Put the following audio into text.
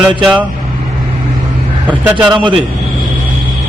भ्रष्टाचारामध्ये.